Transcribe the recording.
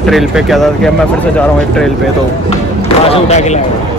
Trail पे क्या था कि अब मैं फिर से जा रहा हूँ एक ट्रेल पे, तो वहाँ से उठा के लाया।